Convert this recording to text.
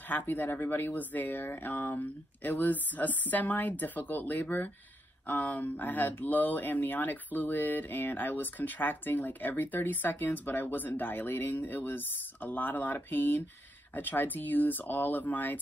Happy that everybody was there. It was a semi-difficult labor. I had low amniotic fluid and I was contracting like every 30 seconds, but I wasn't dilating. It was a lot of pain. I tried to use all of my